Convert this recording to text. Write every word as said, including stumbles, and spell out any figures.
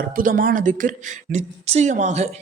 அற்புதமான திக்ர் நிச்சயமாக.